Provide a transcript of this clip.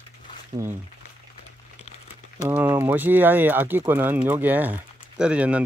모시아이 아끼코는 요게 떨어졌는데.